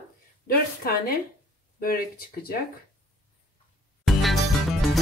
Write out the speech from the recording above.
4 tane börek çıkacak.